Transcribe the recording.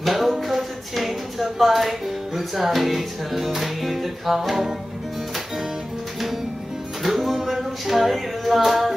แม้ว่าเขาจะทิ้งเธอไปหัวใจเธอมีแต่เขา รู้ว่ามันต้องใช้เวลา